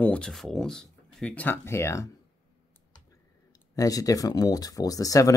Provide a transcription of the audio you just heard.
Waterfalls. If you tap here, there's your different waterfalls. The 7